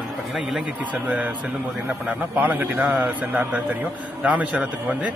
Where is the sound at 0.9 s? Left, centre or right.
Centre.